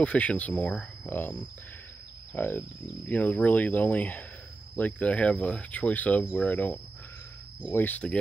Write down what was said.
Go fishing some more. You know, really the only lake that I have a choice of where I don't waste the